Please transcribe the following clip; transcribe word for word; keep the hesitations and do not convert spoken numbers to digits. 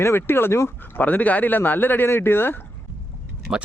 മീനെ വെട്ടി കളഞ്ഞു. പറഞ്ഞിട്ട് കാര്യമില്ല, നല്ലൊരു അടിയാണ് കിട്ടിയത്.